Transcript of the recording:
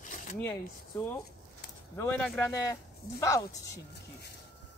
miejscu były nagrane dwa odcinki.